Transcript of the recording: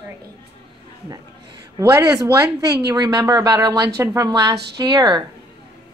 Or 8. What is one thing you remember about our luncheon from last year?